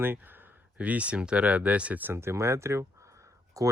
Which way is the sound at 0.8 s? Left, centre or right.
Right.